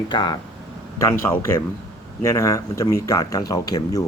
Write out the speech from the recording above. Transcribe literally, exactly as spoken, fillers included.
การ์ด กันเสาเข็มเนี่ยนะฮะมันจะมีการ์ดกันเสาเข็มอยู่